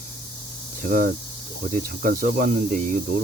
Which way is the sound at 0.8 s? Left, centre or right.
Right.